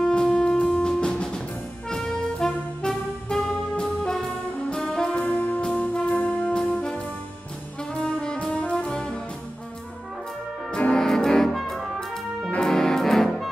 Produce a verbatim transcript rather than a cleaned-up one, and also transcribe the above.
(no speech)